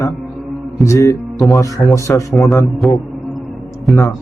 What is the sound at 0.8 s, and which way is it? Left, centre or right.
Music, left.